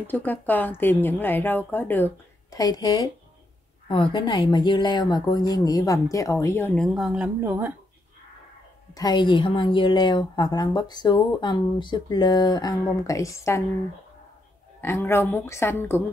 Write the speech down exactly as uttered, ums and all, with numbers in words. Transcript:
Chúc các con tìm những loại rau có được thay thế. Rồi cái này mà dưa leo mà cô Nhiên nghĩ vầm trái ổi vô nữa ngon lắm luôn á. Thay vì không ăn dưa leo, hoặc là ăn bắp sú, ăn súp lơ, ăn bông cải xanh, ăn rau muống xanh cũng.